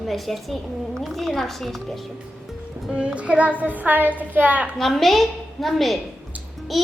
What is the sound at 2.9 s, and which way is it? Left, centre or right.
Child singing, centre.